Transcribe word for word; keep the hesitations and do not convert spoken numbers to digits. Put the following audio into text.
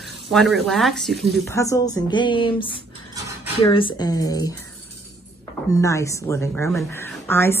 Want to relax? You can do puzzles and games. Here's a nice living room, and I